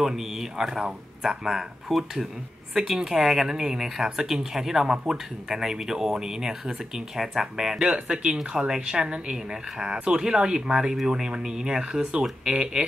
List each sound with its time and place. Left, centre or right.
0.0 s speech: centre
2.8 s speech: centre
7.9 s speech: right